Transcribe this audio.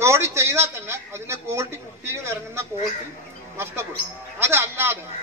ജോഡി ചെയ്താൽ തന്നെ അതിന്റെ ക്വാളിറ്റി, കുട്ടിയിൽ ഇറങ്ങുന്ന ക്വാളിറ്റി നഷ്ടപ്പെടും. അതല്ലാതെ.